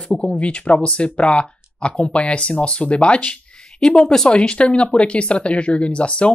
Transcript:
Fica o convite para você para acompanhar esse nosso debate. E bom, pessoal, a gente termina por aqui a estratégia de organização.